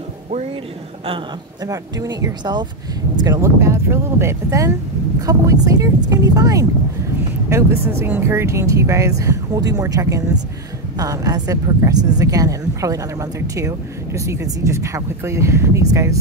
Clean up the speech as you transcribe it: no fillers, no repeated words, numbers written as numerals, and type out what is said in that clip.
Worried about doing it yourself, it's gonna look bad for a little bit, but then a couple weeks later, it's gonna be fine. I hope this is encouraging to you guys. We'll do more check-ins as it progresses again in probably another month or two, just so you can see just how quickly these guys